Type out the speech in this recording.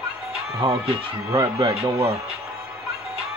I'll get you right back, don't worry.